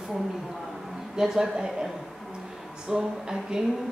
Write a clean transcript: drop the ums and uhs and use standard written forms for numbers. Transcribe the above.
For me. That's what I am. So again.